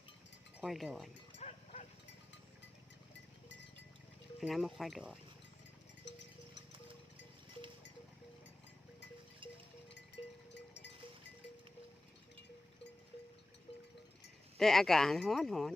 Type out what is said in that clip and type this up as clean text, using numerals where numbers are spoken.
ควายดอน อันนั้นมะควายดอน แต่อากาศฮ้อนฮ้อน